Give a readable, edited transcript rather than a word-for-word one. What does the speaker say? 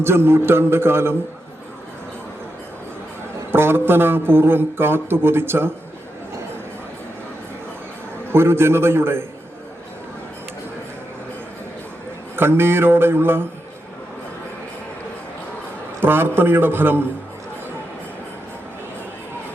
5 നൂറ്റാണ്ട് കാലം പ്രാർത്ഥനാപൂർവം കാത്തുകൊതിച്ച ഒരു ജനതയുടെ കണ്ണീരോടെയുള്ള പ്രാർത്ഥനയുടെ ഫലം.